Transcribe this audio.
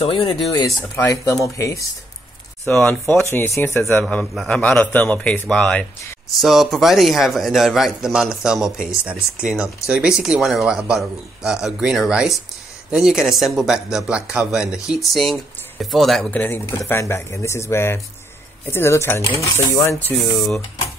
So what you want to do is apply thermal paste. So unfortunately, it seems that I'm out of thermal paste. Wow. So provided you have the right amount of thermal paste that is clean up. So you basically want to about a grain of rice. Then you can assemble back the black cover and the heatsink. Before that, we're going to need to put the fan back, and this is where it's a little challenging. So you want to